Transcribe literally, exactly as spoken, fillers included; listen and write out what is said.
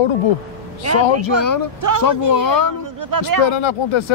Urubu. Só rodeando, só voando, esperando acontecer.